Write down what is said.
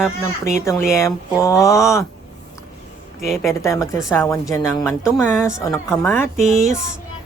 Ng pritong liempo. Okay, pwede tayo magsasawan dyan ng mantumas o ng kamatis.